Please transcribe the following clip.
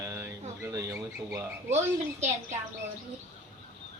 มันก็เลยยังไม่สว่าง หรือว่ามันเป็นแกนกลางดวงอาทิตย์